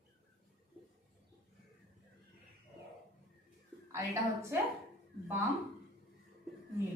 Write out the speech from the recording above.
আর এটা হচ্ছে বাম নিলয়।